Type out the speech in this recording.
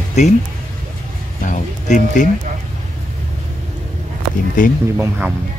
Tím, màu tim tím, tim tím như bông hồng.